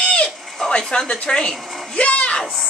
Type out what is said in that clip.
Oh, I found the train. Yes!